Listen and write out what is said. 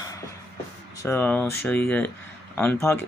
So I'll show you that on Pocket.